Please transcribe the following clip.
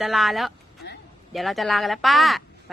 จะลาแล้ว เดี๋ยวเราจะลากันแล้วป้า